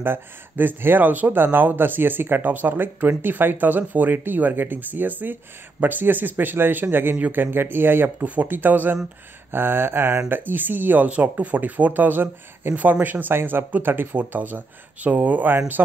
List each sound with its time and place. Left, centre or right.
0.0 s speech: right
9.5 s a sound: right
10.3 s speech: right